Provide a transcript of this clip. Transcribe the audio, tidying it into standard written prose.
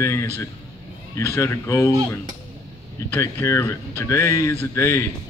Thing is that you set a goal and you take care of it. And today is a day.